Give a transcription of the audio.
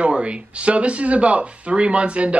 Story. So this is about 3 months into